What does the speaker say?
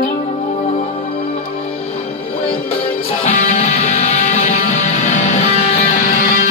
When my